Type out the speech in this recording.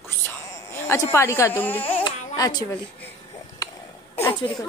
गुस्सा। अच्छा पारी कर दो मुझे, अच्छे वाली, अच्छे वाली कर।